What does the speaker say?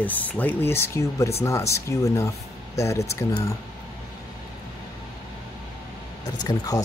Is slightly askew, but it's not askew enough that it's gonna cause